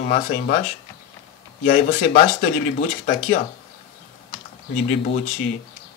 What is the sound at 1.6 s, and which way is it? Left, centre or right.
Speech, left.